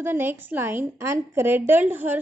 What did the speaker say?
The next line, and cradled her.